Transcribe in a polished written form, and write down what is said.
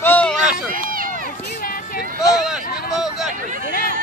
Ball, Asher. It's you, Asher. Get the ball, Asher. Get the ball, Zachary. Get up.